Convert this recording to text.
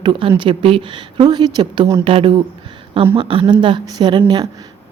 అని చెప్పి రోహిత్ చెప్తూ ఉంటాడు. అమ్మ ఆనంద, శరణ్య.